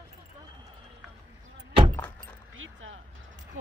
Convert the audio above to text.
Pizza.